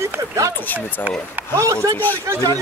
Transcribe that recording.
ორ წუთში მე წავალ. ორ წუთში.